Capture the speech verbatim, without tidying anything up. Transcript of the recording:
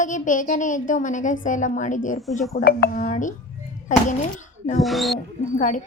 ಹಾಗೆ ಬೇಗನೆ ಎದ್ದು ಮನೆ ಕೆಲಸ ಎಲ್ಲ ಮಾಡಿ, ದೇವ್ರ ಪೂಜೆ ಕೂಡ ಮಾಡಿ, ಹಾಗೆಯೇ ನಾವು ಗಾಡಿ.